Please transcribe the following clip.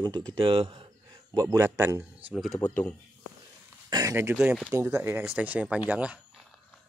Untuk kita buat bulatan sebelum kita potong. Dan juga yang penting juga ialah extension yang panjang lah.